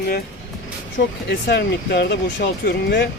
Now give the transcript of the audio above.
Çok eser miktarda boşaltıyorum ve